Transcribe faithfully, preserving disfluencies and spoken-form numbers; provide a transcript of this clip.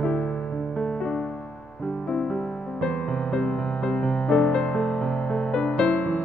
(no speech)